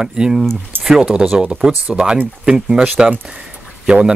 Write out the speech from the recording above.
Ihn führt oder so oder putzt oder anbinden möchte. Ja, und dann